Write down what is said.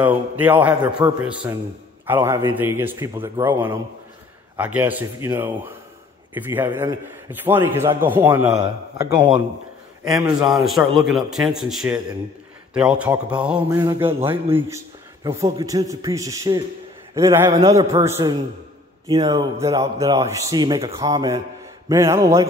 They all have their purpose, and I don't have anything against people that grow on them. I guess if you know, if you have, and it's funny because I go on Amazon and start looking up tents and shit, and they all talk about, oh man, I got light leaks. That fucking tent's a piece of shit. And then I have another person, you know, that I'll see make a comment, man, I don't like